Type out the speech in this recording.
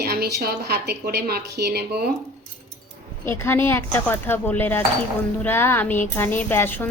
আমি সব হাতে করে মাখিয়ে নেব। এখানে একটা কথা বলে রাখি বন্ধুরা, আমি এখানে বেসন